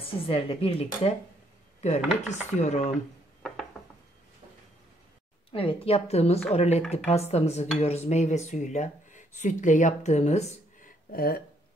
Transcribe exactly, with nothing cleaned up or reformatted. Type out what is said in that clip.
Sizlerle birlikte görmek istiyorum. Evet, yaptığımız oraletli pastamızı diyoruz, meyve suyuyla, sütle yaptığımız. E,